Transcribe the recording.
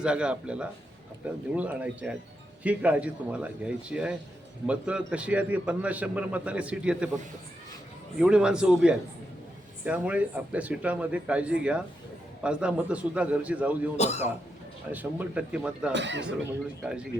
जागा आपल्याला आपल्याला निवडून आणायच्या आहेत, ही काळजी तुम्हाला घ्यायची आहे. मतं कशी आहेत की 50-100 मताने सीट येते फक्त, एवढी माणसं उभी आहेत. त्यामुळे आपल्या सीटामध्ये काळजी घ्या. 5-10 मतंसुद्धा घरची जाऊ देऊ नका आणि 100% मतदान ही सर्व मंडळी काळजी घ्या.